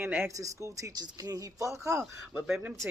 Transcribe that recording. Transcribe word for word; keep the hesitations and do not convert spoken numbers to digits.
And ask his school teachers, can he fuck her? But baby, let me tell